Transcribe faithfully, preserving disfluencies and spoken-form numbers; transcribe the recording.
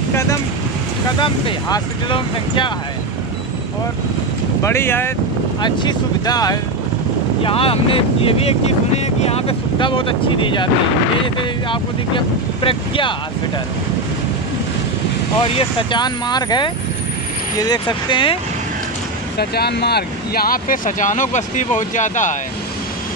कदम कदम पे हॉस्पिटलों की संख्या है और बड़ी है, अच्छी सुविधा है। यहाँ हमने ये भी एक चीज़ सुनी है कि यहाँ पे सुविधा बहुत अच्छी दी जाती है। ये जैसे आपको देखिए प्रज्ञा हॉस्पिटल, और ये सचान मार्ग है, ये देख सकते हैं सचान मार्ग। यहाँ पे सचानों की बस्ती बहुत ज़्यादा है।